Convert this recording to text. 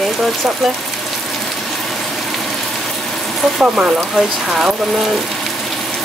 個汁呢，都放埋落去炒咁樣。